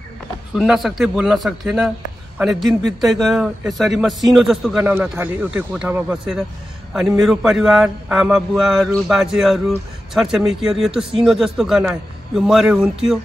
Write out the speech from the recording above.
सुन्न सक्थेँ, बोल्न सक्थेन। अनि दिन बित्दै गयो, यसरी म सिनो जस्तो गनाउन थालेँ एउटै कोठामा बसेर। अनि मेरो परिवार, आमा बुवाहरू, बाजेहरू, छरछिमेकीहरू यो त सिनो जस्तो गनाए, यो मरे हुन्थ्यो।